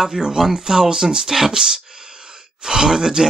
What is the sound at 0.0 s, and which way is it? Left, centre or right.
Speech, right.